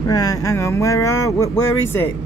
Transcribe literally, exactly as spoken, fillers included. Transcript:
Right, hang on, where are, where is it?